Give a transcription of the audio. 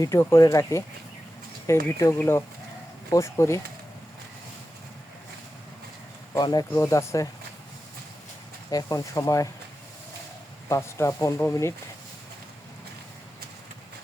Video করে রাখি, সেই ভিডিওগুলো পোস্ট করি। অনেক রোদ আছে, এখন সময় 5টা 15 মিনিট।